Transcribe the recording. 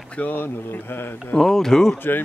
Donald had Old who?